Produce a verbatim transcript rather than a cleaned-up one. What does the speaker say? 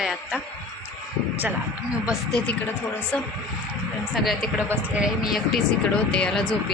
आता. चला, आता मी बसते तिकडं थोडंसं, कारण सगळ्या तिकडं बसलेलं आहे, मी एकटीच इकडं होते. याला झोपी.